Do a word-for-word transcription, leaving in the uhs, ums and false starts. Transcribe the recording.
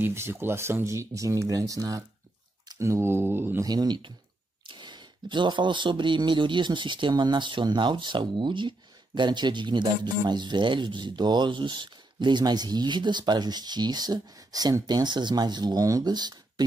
Livre circulação de, de imigrantes na, no, no Reino Unido. Depois ela fala sobre melhorias no sistema nacional de saúde, garantir a dignidade dos mais velhos, dos idosos, leis mais rígidas para a justiça, sentenças mais longas,